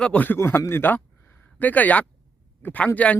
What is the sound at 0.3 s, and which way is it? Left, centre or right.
Speech, left.